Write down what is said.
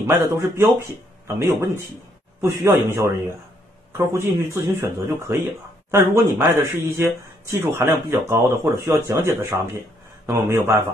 你卖的都是标品啊，没有问题，不需要营销人员，客户进去自行选择就可以了。但如果你卖的是一些技术含量比较高的或者需要讲解的商品，那么没有办法。